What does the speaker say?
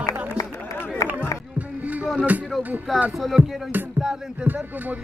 Un mendigo no quiero buscar, solo quiero intentar entender cómo.